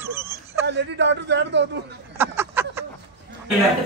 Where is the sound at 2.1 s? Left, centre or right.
Centre.